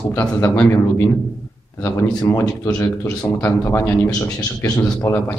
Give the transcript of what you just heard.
Współpraca z Zagłębiem Lubin. Zawodnicy młodzi, którzy są utalentowani, a nie mieszczą się jeszcze w pierwszym zespole, właśnie.